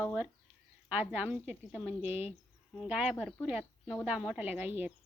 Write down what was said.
वर आज आमच्या तिथं म्हणजे गाया भरपूर आहेत, 9-10 मोठ्याल्या गाई आहेत.